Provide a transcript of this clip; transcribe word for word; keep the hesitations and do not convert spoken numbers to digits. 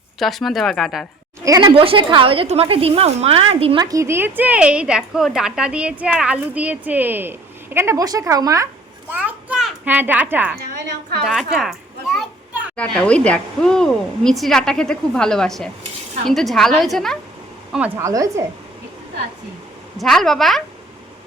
চশমা দেওয়া গাডার। এখানে বসে খাও। এই যে তোমাকে দিমা, মা দিমা কি দিয়েছে, এই দেখো ডাটা দিয়েছে আর আলু দিয়েছে। এখানটা বসে খাও মা। হ্যাঁ data, data, data. ওই দেখো মিষ্টি ডাটা খেতে খুব ভালোবাসে, কিন্তু ঝাল হয়েছে না? আমার ঝাল হয়েছে, ঝাল বাবা।